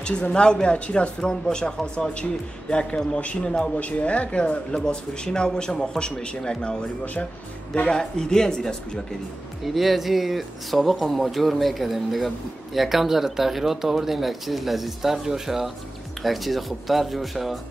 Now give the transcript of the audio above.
چیز نو بیا، چی رستوران باشه خاصا، چی یک ماشین نو باشه یا یک لباس فروشی نو باشه، ما خوش می‌شیم یک نوآوری باشه. دیگه ایده از این از کجا کردی؟ ایده از این سابق ما جور می‌کردیم دیگه، یکم ذره تغییرات آوردیم، یک چیز لذیذتر جور شوه، یک چیز خوبتر جور شوه.